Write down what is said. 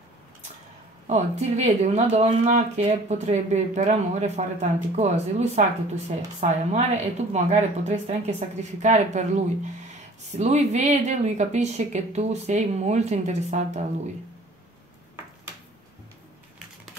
Oh, ti vede una donna che potrebbe per amore fare tante cose. Lui sa che tu sai amare e tu magari potresti anche sacrificare per lui. Lui vede, lui capisce che tu sei molto interessata a lui.